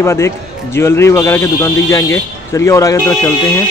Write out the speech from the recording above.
बाद एक ज्वेलरी वगैरह की दुकान दिख जाएंगे। चलिए और आगे तरफ चलते हैं।